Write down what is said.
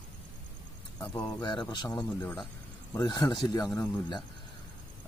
അപ്പോൾ വേറെ പ്രശ്നങ്ങളൊന്നുമില്ല ഇവിടെ, മൃഗങ്ങളുടെ ശല്യം അങ്ങനെയൊന്നുമില്ല.